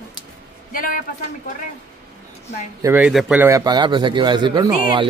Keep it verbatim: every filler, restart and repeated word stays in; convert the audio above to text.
Ya le voy a pasar mi correo. Bye. Yo después le voy a pagar, pensé que iba a decir, pero no vale.